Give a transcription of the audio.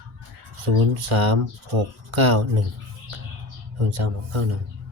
03691 03691